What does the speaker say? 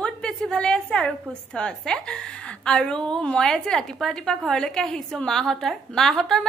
বেছি ভালে আছে আৰু সুস্থ আছে। আৰু মই আজি ৰাতিপুৱা ৰাতিপুৱা ঘৰলৈকে আহিছোঁ মাহঁতৰ।